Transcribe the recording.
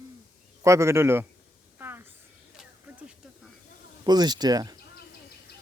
কয় প্যাকেট হলো? 5, 25 টাকা। 25 টাকা।